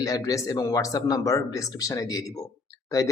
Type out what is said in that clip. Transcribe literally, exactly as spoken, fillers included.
Address এবং WhatsApp number ডিসক্রিপশানে দিয়ে দিব। তাই।